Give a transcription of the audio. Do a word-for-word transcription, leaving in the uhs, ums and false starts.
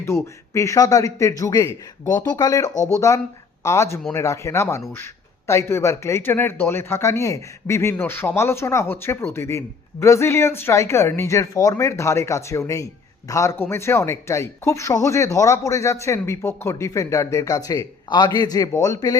কিন্তু পেশাদারিত্বের যুগে গতকালের অবদান আজ মনে রাখে না মানুষ। তাই তো এবার ক্লেইটনের দলে থাকা নিয়ে বিভিন্ন সমালোচনা হচ্ছে প্রতিদিন। ব্রাজিলিয়ান স্ট্রাইকার নিজের ফর্মের ধারে কাছেও নেই, ধার কমেছে অনেকটাই। খুব সহজে ধরা পড়ে যাচ্ছেন বিপক্ষ ডিফেন্ডারদের কাছে। আগে যে বল পেলে।